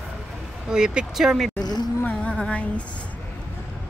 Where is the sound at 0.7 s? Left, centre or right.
Centre.